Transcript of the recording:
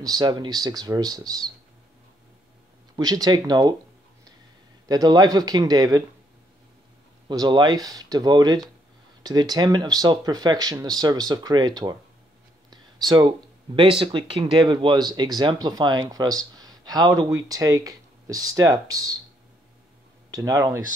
76 verses. We should take note that the life of King David was a life devoted to the attainment of self-perfection in the service of Creator. So basically, King David was exemplifying for us how do we take the steps to not only